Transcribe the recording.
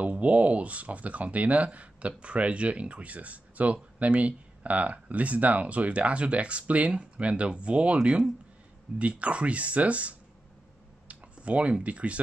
Walls of the container, the pressure increases. So let me list down. So if they ask you to explain when the volume decreases,